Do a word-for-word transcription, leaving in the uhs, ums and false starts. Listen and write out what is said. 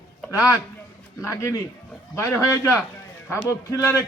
রাখ নাগিনী, বাইরে হয়ে যা, খাবো খিলারে।